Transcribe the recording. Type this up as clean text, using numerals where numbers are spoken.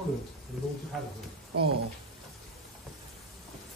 哦。